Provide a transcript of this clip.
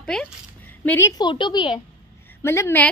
पे मेरी एक फ़ोटो भी है, मतलब मैं।